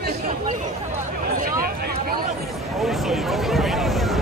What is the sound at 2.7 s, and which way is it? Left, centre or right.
Speech, centre.